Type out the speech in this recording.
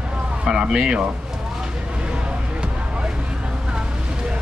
别人没有。